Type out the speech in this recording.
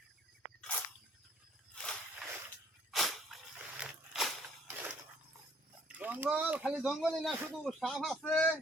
জঙ্গল খালি জঙ্গলই না, শুধু সাপ আছে।